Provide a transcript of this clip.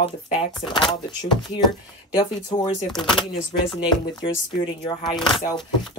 The facts and all the truth here. Definitely, Taurus, if the reading is resonating with your spirit and your higher self,